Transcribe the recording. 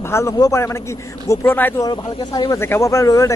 ভাল নহ'ব পাৰে, মানে কি গোপ্ৰ নাইতো আৰু ভালকৈ চাই আহিব জেগাবোৰৰ পৰা ৰৈ ৰৈ।